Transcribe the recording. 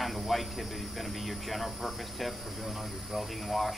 The white tip is going to be your general purpose tip for doing all your building wash.